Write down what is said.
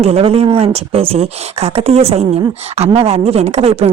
గెలవలేము అని చెప్పేసి కాకతీయ సైన్యం అమ్మవారిని వెనక వైపు.